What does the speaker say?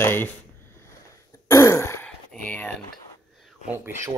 Safe and won't be short.